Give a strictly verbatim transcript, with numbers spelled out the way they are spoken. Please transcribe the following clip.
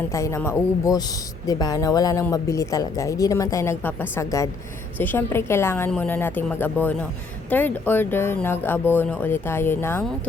Tayo na maubos, 'di ba? Na wala nang mabili talaga. Hindi naman tayo nagpapasagad. So, syempre, kailangan muna nating mag-abono. Third order, nag-abono ulit tayo ng